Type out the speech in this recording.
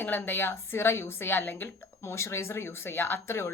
നിങ്ങൾ എന്താ ചെയ്യുക, സിറം യൂസ് ചെയ്യുക, അല്ലെങ്കിൽ മോയ്സ്ചറൈസർ യൂസ് ചെയ്യുക, അത്രയേ ഉള്ളൂ.